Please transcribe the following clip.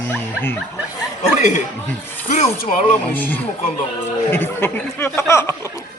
아니, 그래 웃지 말라고. 시집 못 간다고.